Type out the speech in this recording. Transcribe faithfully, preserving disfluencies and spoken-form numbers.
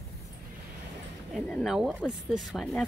And then now what was this one? That's